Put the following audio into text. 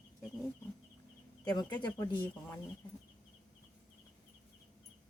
แค่นี้ แต่มันก็จะพอดีของมันนะคะ